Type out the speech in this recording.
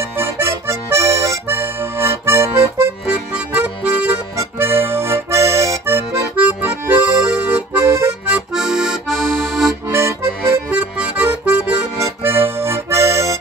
(no speech)